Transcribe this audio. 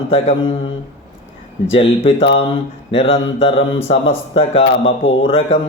జల్పితాం నిరంతరం సమస్తకామపూరకం.